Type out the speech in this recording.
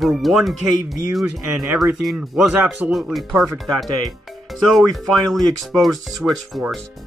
Over 1K views and everything was absolutely perfect that day. So we finally exposed Switchforce.